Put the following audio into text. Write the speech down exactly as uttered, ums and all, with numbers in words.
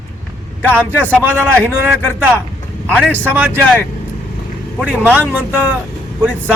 का आमच्या समाजाला हिनवण्याकरता अनेक समाज जे आहे, कोणी मांग म्हणतं, कोणी.